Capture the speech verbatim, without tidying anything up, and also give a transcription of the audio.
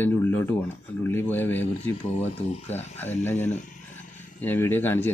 അതിന്റെ ഉള്ളിലോട്ട് പോകണം. അതിന്റെ ഉള്ളിൽ പോയാൽ വേബ്രിഡ്ജിൽ പോവുക, തൂക്കുക, അതെല്ലാം ഞാൻ ഞാൻ വീഡിയോ കാണിച്ചു.